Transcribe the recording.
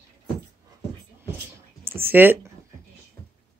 Sit.